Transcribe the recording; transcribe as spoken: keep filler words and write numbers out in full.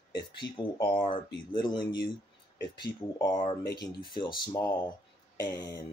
If people are belittling you, if people are making you feel small and